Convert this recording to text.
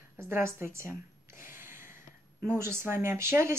Здравствуйте. Мы уже с вами общались.